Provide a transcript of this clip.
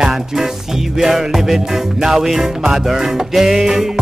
Can't you see we are living now in modern day?